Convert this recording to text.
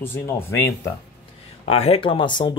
A reclamação do